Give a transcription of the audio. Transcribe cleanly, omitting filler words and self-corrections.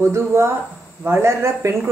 பொதுவாக வளர்ற பெண்.